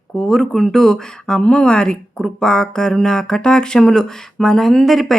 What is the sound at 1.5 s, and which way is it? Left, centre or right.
Speech, left.